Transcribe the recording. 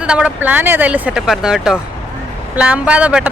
നമ്മുടെ പ്ലാൻ ഏതായാലും സെറ്റപ്പ് ആയിരുന്നു കേട്ടോ. പ്ലാൻ പാത.